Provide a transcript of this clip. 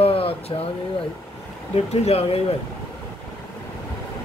छा गई भाई, लिफ्ट छा गई भाई।